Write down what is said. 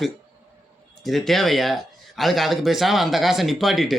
இது தேவையா? அதுக்கு பேசாமல் அந்த காசை நிப்பாட்டிட்டு.